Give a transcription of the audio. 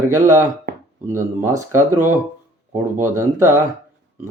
ಅವ್ರಿಗೆಲ್ಲ ಒಂದೊಂದು ಮಾಸ್ಕ್ ಆದರೂ ಕೊಡ್ಬೋದಂತ.